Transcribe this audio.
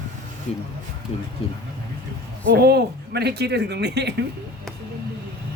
กิน กิน กิน โอ้โห ไม่ได้คิดถึงตรงนี้